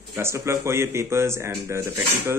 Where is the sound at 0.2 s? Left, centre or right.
Right.